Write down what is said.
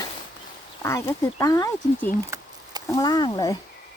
ใต้ก็คือใต้จริงๆ ข้างล่างเลย